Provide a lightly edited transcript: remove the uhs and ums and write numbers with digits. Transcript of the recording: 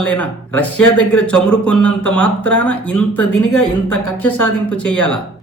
Russia దగ్గర చమురు కొన్నంత మాత్రాన ఇంత దినిగా ఇంత కక్ష సాధింపు చేయాలా?